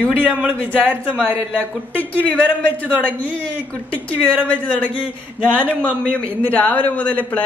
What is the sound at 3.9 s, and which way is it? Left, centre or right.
Speech, left.